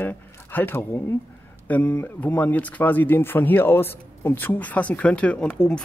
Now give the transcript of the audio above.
Halterung, wo man jetzt quasi den von hier aus umzufassen könnte und oben.